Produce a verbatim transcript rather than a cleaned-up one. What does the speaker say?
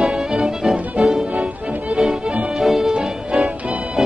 (no speech)